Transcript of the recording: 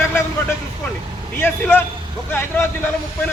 బ్యాక్లాగులు పడ్డాయి చూసుకోండి. డిఎస్సిలో ఒక హైదరాబాద్ జిల్లాలో 30.